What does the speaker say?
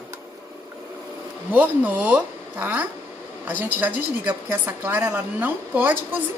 Mornou, tá? A gente já desliga, porque essa clara, ela não pode cozinhar.